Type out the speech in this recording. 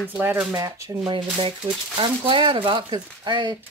Ladder match in Money in the Bank, which I'm glad about because I